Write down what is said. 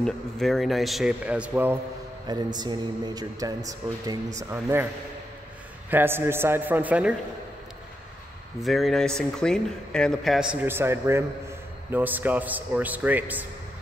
In very nice shape as well. I didn't see any major dents or dings on there. Passenger side front fender, very nice and clean, and the passenger side rim, no scuffs or scrapes.